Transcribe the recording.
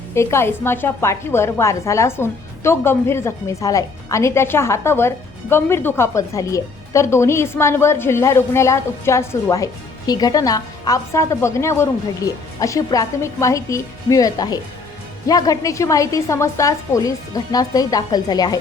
एका इसमाच्या पाठीवर वार झाला असून तो गंभीर जखमी झालाय आणि त्याच्या हातावर गंभीर दुखापत झाली आहे. तर दोन्ही इसमांवर जिल्हा रुग्णालयात उपचार सुरू आहे. ही घटना आपसात बघण्यावरून घडली आहे अशी प्राथमिक माहिती मिळत आहे. या घटनेची माहिती समजताच पोलीस घटनास्थळी दाखल झाले आहेत.